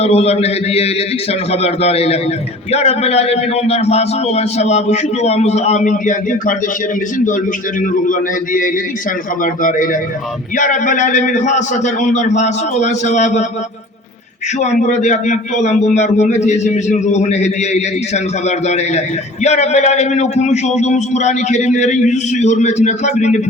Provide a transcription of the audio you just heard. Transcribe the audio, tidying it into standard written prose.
Ruhlarını hediye eyledik, sen haberdar eyle. Ya Rabbel Alemin, ondan hasıl olan sevabı şu duamızı amin diyen din kardeşlerimizin de ölmüşlerinin ruhlarını hediye eyledik, sen haberdar eyle. Ya Rabbel Alemin, hasaten ondan hasıl olan sevabı şu an burada yatmakta olan bu merhume teyzemizin ruhunu hediye eyledik, sen haberdar eyle. Ya Rabbel Alemin, okumuş olduğumuz Kur'an-ı Kerimlerin yüzü suyu hürmetine kabrini